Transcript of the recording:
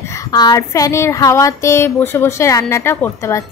আর ফ্যানের হাওয়াতে বসে বসে রান্নাটা করতে পারছি।